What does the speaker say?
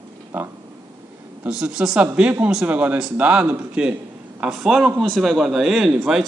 Tá? Então você precisa saber como você vai guardar esse dado, porque a forma como você vai guardar ele vai